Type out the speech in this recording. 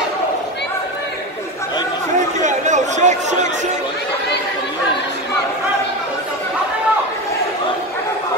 Shake it, no, shake, shake, shake.